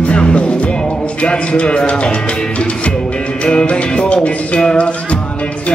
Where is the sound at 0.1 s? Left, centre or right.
Left.